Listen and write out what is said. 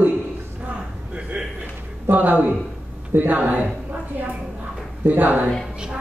位？蹛佗位？对佗来？对佗来？